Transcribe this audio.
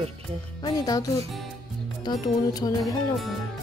이렇게. 아니, 나도 오늘 저녁에 하려고.